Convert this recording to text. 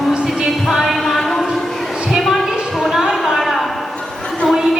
যেথায় মানুষ সে মাটি সোনার বাড়া, নইলে।